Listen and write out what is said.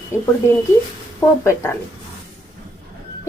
ఇప్పుడు దీనికి పోపు పెట్టాలి.